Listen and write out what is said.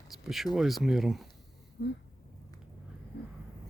Спочивай з миром.